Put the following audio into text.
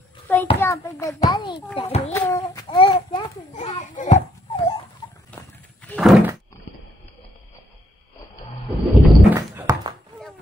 Great job for the daddy, Daddy. Daddy.